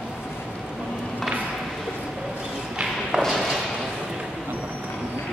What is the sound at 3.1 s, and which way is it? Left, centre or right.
Thump, right.